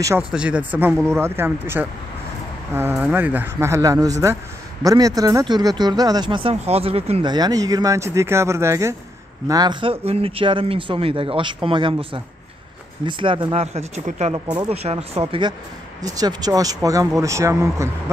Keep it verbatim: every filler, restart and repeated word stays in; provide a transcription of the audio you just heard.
Besh oltita joyda desam ham bo'laveradi, kamida o'sha nima deydi, mahallani o'zida bir metrini to'rtga to'rtda adashmasam hozirgi kunda, ya'ni yigirmanchi dekabrdagi narxi o'n uch yarim ming so'm edi, agar oshib qolmagan bo'lsa. Listlarda narxi jicha ko'tarilib qoladi, o'shani hisobiga jicha picha oshib qolgan bo'lishi ham mumkin.